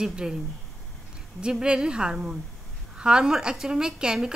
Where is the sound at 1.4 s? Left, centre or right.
Centre.